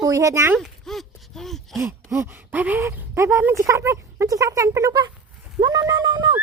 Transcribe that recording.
ปุ๋ยเฮ็ดหยัง ไปไปไปไปมันสิกัดไปมันสิกัดกันไปลูกไป no no no no no.